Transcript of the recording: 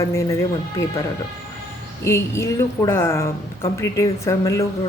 ಅನ್ನೋದೇ ಒಂದು ಪೇಪರ್ ಅದು. ಇಲ್ಲೂ ಕೂಡ ಕಾಂಪಿಟೇಟಿವ್ ಎಕ್ಸಾಮಲ್ಲೂ.